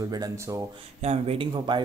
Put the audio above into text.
will be done. So yeah, I'm waiting for Pi.